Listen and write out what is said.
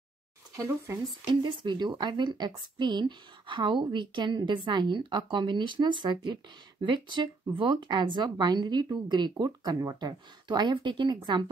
Hello friends, in this video I will explain how we can design a combinational circuit which work as a binary to gray code converter. So I have taken example.